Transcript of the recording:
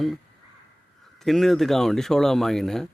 தின்னுறதுக்காக வேண்டி சோளம் வாங்கினேன்.